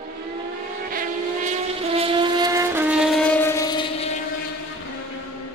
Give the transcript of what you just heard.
(no speech)